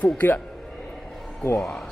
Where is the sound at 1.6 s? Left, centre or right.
Centre.